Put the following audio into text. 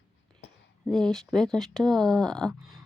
ಅದು ಎಷ್ಟು ಬೇಕಷ್ಟು.